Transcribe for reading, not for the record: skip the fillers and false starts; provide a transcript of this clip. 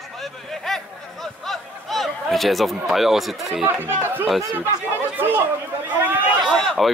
Mensch, er ist auf den Ball ausgetreten. Alles gut. Aber